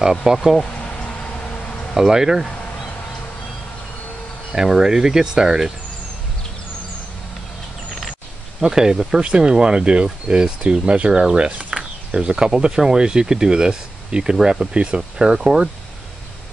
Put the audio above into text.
A buckle, a lighter, and we're ready to get started. Okay, the first thing we want to do is to measure our wrist. There's a couple different ways you could do this. You could wrap a piece of paracord.